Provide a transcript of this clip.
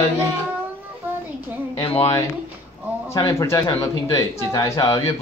N E M Y，下面 projection 有没有拼对？检查一下，因为不。